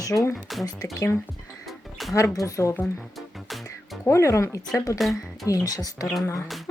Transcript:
Ось таким гарбузовим кольором, і це буде інша сторона.